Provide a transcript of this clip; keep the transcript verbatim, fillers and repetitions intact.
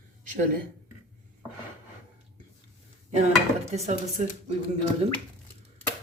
Şöyle. Yanına patates salatası uygun gördüm.